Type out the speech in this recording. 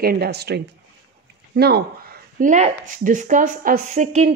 Industry. Now, let's discuss a second